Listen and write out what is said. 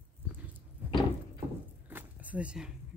Посмотрите.